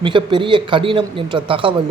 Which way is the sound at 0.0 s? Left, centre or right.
Right.